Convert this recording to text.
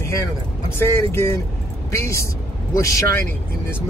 Handle them. I'm saying again, Beast was shining in this movie.